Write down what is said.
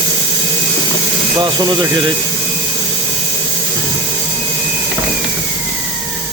Sağa sola dökerek.